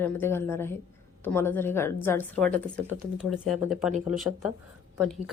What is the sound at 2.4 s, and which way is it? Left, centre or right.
Speech, right.